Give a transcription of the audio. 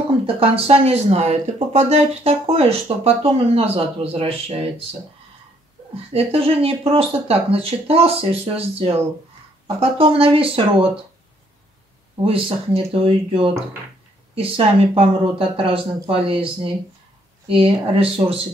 До конца не знают и попадают в такое, что потом им назад возвращается. Это же не просто так начитался и все сделал, а потом на весь род высохнет и уйдет, и сами помрут от разных болезней, и ресурсы.